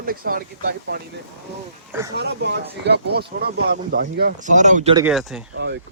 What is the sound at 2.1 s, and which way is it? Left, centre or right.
Speech, right.